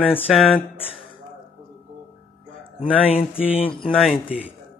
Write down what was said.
Enceinte 1990.